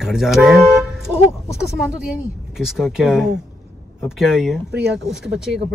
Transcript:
घर जा रहे हैं। ओहो, उसका सामान तो दिया नहीं। किसका क्या है? अब क्या है ये? प्रिया उसके बच्चे के कपड़े।